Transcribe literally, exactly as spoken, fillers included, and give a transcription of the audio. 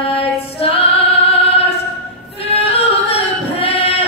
Stars through the